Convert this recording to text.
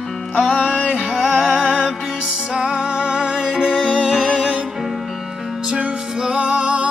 I have decided to follow.